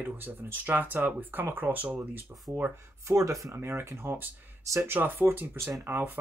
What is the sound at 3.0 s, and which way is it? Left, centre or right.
Speech, right.